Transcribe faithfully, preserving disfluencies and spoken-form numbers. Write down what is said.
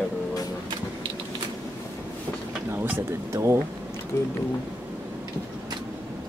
No, what's that? The door? Good door.